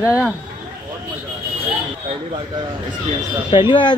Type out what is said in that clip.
पहली बार का एक्सपीरियंस था। पहली बार आया।